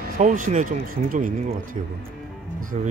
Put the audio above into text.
서울 시내 좀 종종 있는 것 같아요. 그래서.